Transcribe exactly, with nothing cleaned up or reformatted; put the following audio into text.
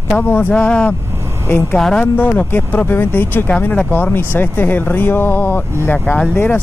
Estamos ya encarando lo que es propiamente dicho el camino a la cornisa. Este es el río La Caldera.